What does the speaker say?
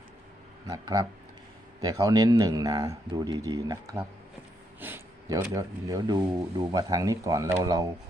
นะครับ แต่เขาเน้น1นะ ดูดีๆนะครับ เดี๋ยวดูมาทางนี้ก่อนเรา